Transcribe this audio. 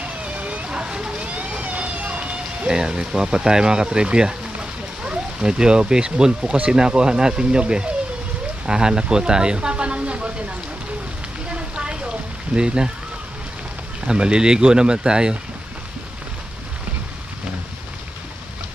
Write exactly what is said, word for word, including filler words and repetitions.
Kaya may kuha pa tayo mga katribya. Medyo baseball po kasi nakuha natin nyog eh. Hahanap po tayo. Papa nang niya, bote na mo. Hindi ka nagpayong. Hindi na. Ah, maliligo naman tayo. Yan.